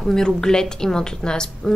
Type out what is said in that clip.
Мироглед имат от нас.